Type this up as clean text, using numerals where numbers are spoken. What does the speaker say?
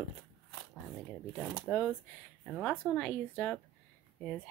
Finally gonna be done with those. And the last one I used up is